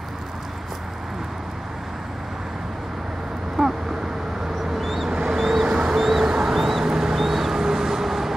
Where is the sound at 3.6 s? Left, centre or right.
Centre.